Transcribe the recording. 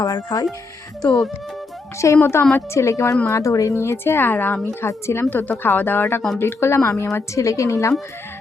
খাবার খাওয়াই। তো সেই মতো আমার ছেলেকে আমার মা ধরে নিয়েছে আর আমি খাচ্ছিলাম। তো খাওয়া দাওয়াটা কমপ্লিট করলাম, আমি আমার ছেলেকে নিলাম।